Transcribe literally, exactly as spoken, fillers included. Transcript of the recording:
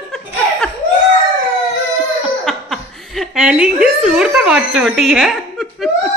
Eli की सूर तो बहुत छोटी है।